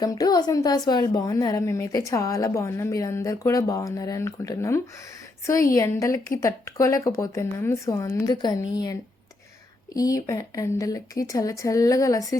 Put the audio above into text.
Welcome to Vasantha's world. బాగున్నారా? మేమైతే చాలా బాగున్నాం. మీరందరూ కూడా బాగున్నారు అనుకుంటున్నాం. సో ఈ ఎండలకి తట్టుకోలేకపోతున్నాం. సో అందుకని ఈ ఎండలకి చల్ల చల్లగా లస్సీ.